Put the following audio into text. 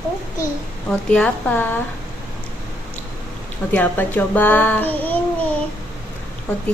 Roti. Roti apa? Roti apa coba? Roti ini. Roti.